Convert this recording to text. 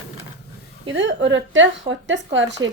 ഇത് ഒരൊറ്റ ഒറ്റ സ്ക്വയർ ഷേപ്പ്.